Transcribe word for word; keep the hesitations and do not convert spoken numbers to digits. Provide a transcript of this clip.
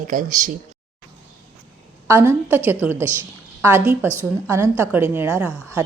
अनंत चतुर्दशी. आदीपासून अनंताकडे नेणारा हा.